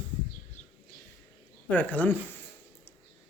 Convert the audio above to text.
Bırakalım.